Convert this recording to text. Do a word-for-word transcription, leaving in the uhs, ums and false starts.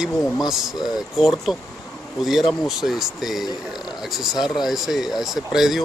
Más eh, corto, pudiéramos este, accesar a ese, a ese predio.